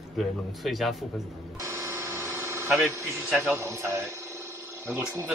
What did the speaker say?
对，冷萃加覆盆子糖浆，咖啡必须加焦糖才能够充分。